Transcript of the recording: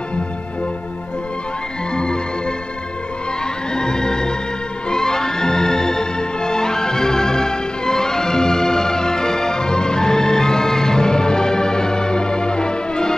(no speech)